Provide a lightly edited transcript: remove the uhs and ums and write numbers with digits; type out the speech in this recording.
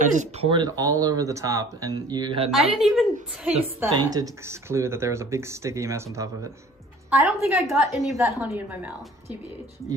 I just poured it all over the top and you had I didn't even taste that. The faintest clue that there was a big sticky mess on top of it. I don't think I got any of that honey in my mouth, TBH.